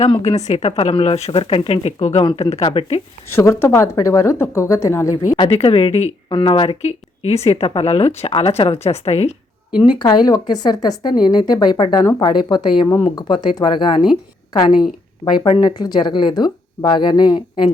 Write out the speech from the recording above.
ముగ్గిన సీతాఫలంలో sugar content ఎక్కువగా ఉంటుంది కాబట్టి షుగర్తో బాధపడేవారు తక్కువగా తినాలి ఇవి. అధిక వేడి ఉన్నవారికి ఈ సీతాఫలాలు చాలా చలవ చేస్తాయి. ఇన్ని కాయలు ఒకేసారి తెస్తే నేనైతే భయపడ్డాను, పాడైపోతాయేమో, ముగ్గిపోతాయి త్వరగా అని. కానీ భయపడినట్లు జరగలేదు, బాగానే.